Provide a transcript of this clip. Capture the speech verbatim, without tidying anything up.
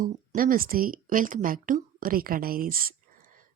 ನಮಸ್ತೆ, welcome back to Rekha Diaries.